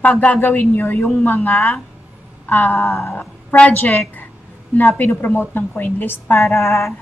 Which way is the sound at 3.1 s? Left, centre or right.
Left.